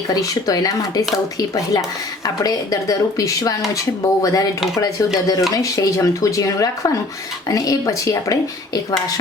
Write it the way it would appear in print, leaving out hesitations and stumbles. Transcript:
કરીશું. તો એના માટે સૌથી પહેલાં આપણે દરદરું પીસવાનું છે. બહુ વધારે ઢોકળા જેવું દરદરું નહીં, સહેજ અમથું ઝીણું રાખવાનું. અને એ પછી આપણે એક વાસણ.